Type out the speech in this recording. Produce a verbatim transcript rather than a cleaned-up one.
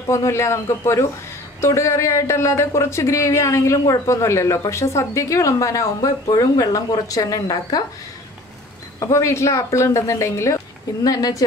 കുഴപ്പമൊന്നുമില്ല, നമുക്കിപ്പോൾ ഒരു തൊടുകറിയായിട്ടല്ലാതെ കുറച്ച് ഗ്രേവി ആണെങ്കിലും കുഴപ്പമൊന്നുമില്ലല്ലോ. പക്ഷെ സദ്യക്ക് വിളമ്പാനാവുമ്പോൾ എപ്പോഴും വെള്ളം കുറച്ച് തന്നെ ഉണ്ടാക്കുക. അപ്പോൾ വീട്ടിൽ ആപ്പിൾ ഉണ്ടെന്നുണ്ടെങ്കിൽ ഇന്ന് തന്നെ.